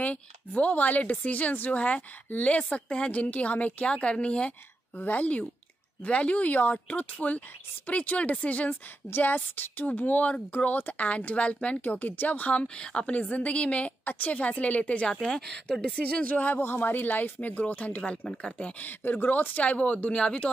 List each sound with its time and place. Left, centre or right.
0.0 s speech: left
4.9 s speech: left
9.1 s speech: left
12.6 s speech: centre
13.1 s speech: left
15.2 s speech: centre
16.0 s speech: left
18.7 s speech: left